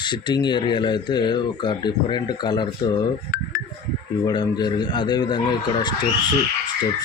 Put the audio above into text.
Sitting ఏరియాలో అయితే ఒక డిఫరెంట్ కలర్తో ఇవ్వడం జరిగింది. అదేవిధంగా ఇక్కడ స్టెప్స్.